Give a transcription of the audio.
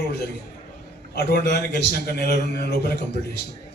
కూడా జరిగింది. అటువంటి దాన్ని గెలిచినాక నెల 2 నెలల లోపలే కంప్లీట్ చేసినాం.